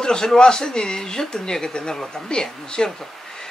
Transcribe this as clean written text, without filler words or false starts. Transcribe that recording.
Otros se lo hacen y yo tendría que tenerlo también, ¿no es cierto?